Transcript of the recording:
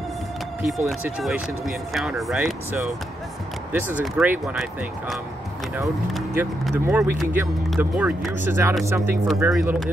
people and situations we encounter, right? So this is a great one, I think. You know, the more we can get, the more uses out of something for very little.